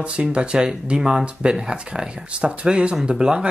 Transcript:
Zien dat jij die maand binnen gaat krijgen. Stap 2 is om de belangrijkste